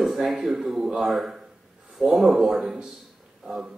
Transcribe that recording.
Thank you to our former wardens,